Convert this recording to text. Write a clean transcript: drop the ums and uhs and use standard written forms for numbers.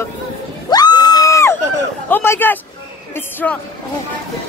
Oh my gosh! It's strong. Oh.